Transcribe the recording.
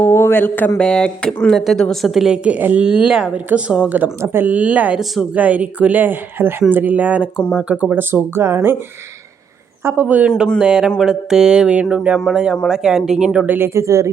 Welcome back. ഇന്നത്തെ ദിവസത്തിലേക്ക് എല്ലാവർക്കും സ്വാഗതം. അപ്പോൾ എല്ലാവരും സുഖമായിരിക്കൂലേ? അൽഹംദുലില്ലാ, എനക്കും മക്കൾക്കും ഇവിടെ സുഖമാണ്. അപ്പോൾ വീണ്ടും നേരം വെളുത്ത് വീണ്ടും നമ്മൾ നമ്മളെ ക്യാൻറ്റീനിന്റെ ഉള്ളിലേക്ക് കയറി.